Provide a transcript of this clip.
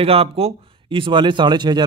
आपको इस वाले 6,500।